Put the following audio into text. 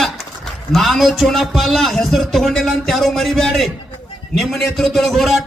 ನಾನು ಚುನಪ್ಪ ಅಲ್ಲ, ಹೆಸರು ತಗೊಂಡಿಲ್ಲ ಅಂತ ಯಾರು ಮರಿಬ್ಯಾಡ್ರಿ. ನಿಮ್ಮ ನೇತೃತ್ವದೊಳಗೆ ಹೋರಾಟ.